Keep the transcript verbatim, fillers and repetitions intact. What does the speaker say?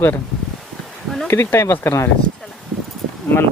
कर. म्हणून किती टाइमपास करणार आहेस? चला. मन.